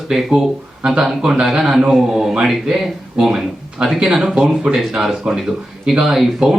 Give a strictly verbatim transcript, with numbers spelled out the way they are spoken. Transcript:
ಬೇಕು ಅಂತ ಅನ್ಕೊಂಡಾಗ ನಾನು ಮಾಡಿದ್ದೆ ಓಮೆನ್. ಅದಕ್ಕೆ ನಾನು ಫೌಂಡ್ ಫುಟೇಜ್ನ ಆರಿಸ್ಕೊಂಡಿದ್ದು. ಈಗ ಈ ಫೌಂಡ್.